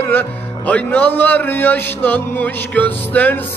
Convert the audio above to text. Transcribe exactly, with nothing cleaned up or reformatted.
Aynalar yaşlanmış, gözler.